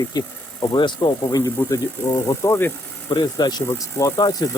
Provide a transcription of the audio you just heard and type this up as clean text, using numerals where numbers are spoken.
Які обов'язково повинні бути готові при здачі в експлуатацію.